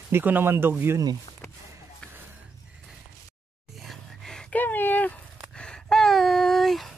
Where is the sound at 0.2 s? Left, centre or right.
Right.